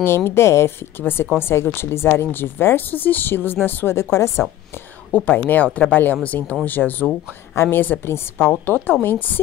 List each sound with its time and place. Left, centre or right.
0.0 s a woman's voice: left
1.0 s a woman's voice: left
5.1 s speech: left